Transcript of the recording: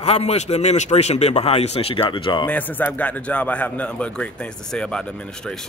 How much the administration been behind you since you got the job? Man, since I've got the job, I have nothing but great things to say about the administration.